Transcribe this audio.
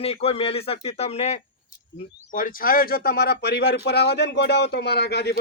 કોઈ મેલી શક્તિ તમને પડછાયો જો તમારા પરિવાર ઉપર આવવા દે ને ગોડાઓ, તો મારા ગાદી.